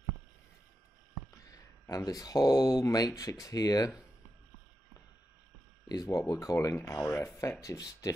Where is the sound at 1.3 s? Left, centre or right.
Left.